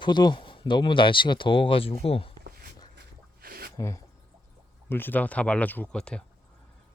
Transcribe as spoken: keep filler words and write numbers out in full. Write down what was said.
포도 너무 날씨가 더워가지고 예, 물 주다가 다 말라 죽을 것 같아요.